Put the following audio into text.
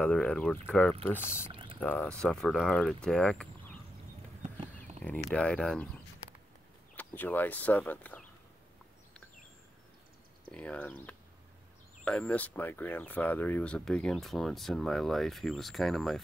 Edward Karpus, suffered a heart attack, and he died on July 7th. And I missed my grandfather. He was a big influence in my life. He was kind of my